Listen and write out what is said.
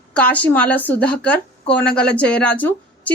కాశీమాల Sudhakar, కోనగల Jayaraju,